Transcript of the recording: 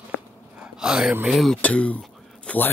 I am into flat.